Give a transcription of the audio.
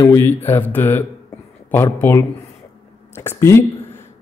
We have the purple XP.